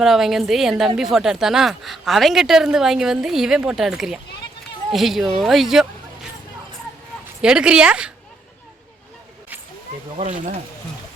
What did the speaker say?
வாங்கி வந்து என் தம்பி ஃபோட்டோ எடுத்தானா, அவங்கிட்ட இருந்து வாங்கி வந்து இவன் ஃபோட்டோ எடுக்கிறியான். ஐயோ ஐயோ, எடுக்கிறியா?